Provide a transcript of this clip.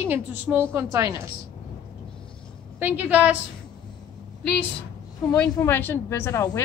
Into small containers. Thank you guys. Please, for more information, visit our website.